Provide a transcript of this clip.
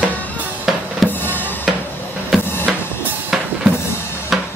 (no speech)